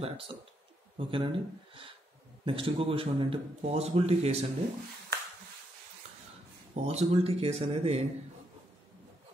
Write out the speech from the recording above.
Flats అవుతుంది. ఓకేనండి. Next ఇంకొక విషయం ఏంటంటే పాసిబిలిటీ కేసు అండి. పాసిబిలిటీ కేసు అనేది